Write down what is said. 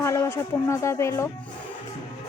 ভালোবাসা পূর্ণতা পেল।